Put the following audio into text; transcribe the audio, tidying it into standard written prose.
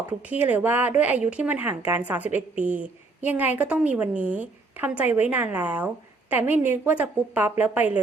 ทุกที่เลยว่าด้วยอายุที่มันห่างกัน 31 ปี ยังไงก็ต้องมีวันนี้ ทำใจไว้นานแล้ว แต่ไม่นึกว่าจะปุ๊บปั๊บแล้วไปเล